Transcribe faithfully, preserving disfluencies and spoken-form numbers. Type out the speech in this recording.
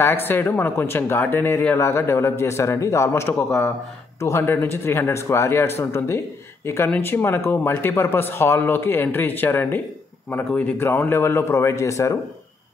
Back side మనకు కొంచెం garden area లాగా డెవలప్ చేశారండి. ఇది ఆల్మోస్ట్ ఒక టూ హండ్రెడ్ నుంచి three hundred square yards ఉంటుంది. ఇక్కడ నుంచి మనకు మల్టీపర్పస్ హాల్లోకి ఎంట్రీ ఇచ్చారండి. మనకు ఇది గ్రౌండ్ లెవెల్లో ప్రొవైడ్ చేశారు.